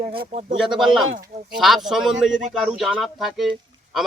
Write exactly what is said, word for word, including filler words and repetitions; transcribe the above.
বুঝাতে পারলাম? সাপ সম্বন্ধে যদি কারু জানার থাকে।